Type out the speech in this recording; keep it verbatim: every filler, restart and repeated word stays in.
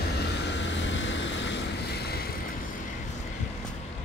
(no speech)